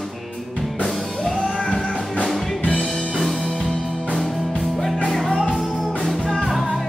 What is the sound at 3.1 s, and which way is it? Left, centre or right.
Music, centre.